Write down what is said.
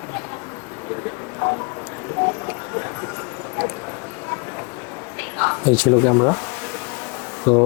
এই ছিল ক্যামেরা। তো।